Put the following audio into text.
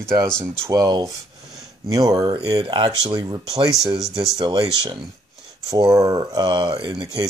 2012 Muir, it actually replaces distillation for, in the case